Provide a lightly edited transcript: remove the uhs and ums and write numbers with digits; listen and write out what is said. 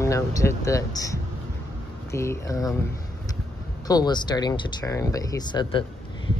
Noted that the pool was starting to turn, but he said that